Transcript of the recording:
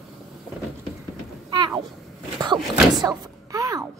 Ow. Poked myself. Ow.